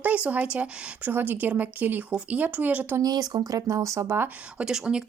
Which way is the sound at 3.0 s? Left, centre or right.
Right.